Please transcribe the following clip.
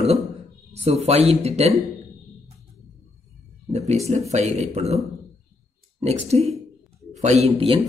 So 5 into 10 இந்த பிளேஸில் 5 right பண்ணுதோம். Next 5 into n.